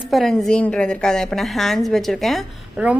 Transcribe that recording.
டிரான்ஸ்பரன்சின்றதுக்காக தான் இப்போ நான் ஹேண்ட்ஸ் வச்சுருக்கேன். ரொம்ப.